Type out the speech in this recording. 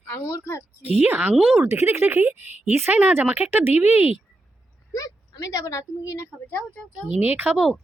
আঙুর খাচ্ছি। কি আঙুর? দেখি দেখি দেখি। ঈশাই না, আমাকে একটা দিবি? আমি দেবো না, তুমি কিনে খাবে, যাও যাও যাও। কিনে খাবো?